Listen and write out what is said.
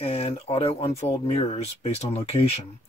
and auto unfold mirrors based on location.